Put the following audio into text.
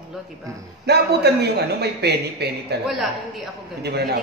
Di ba? Naabutan mo yung ano, may penny-penny talaga? Wala, hindi ako ganun. Hindi mo na.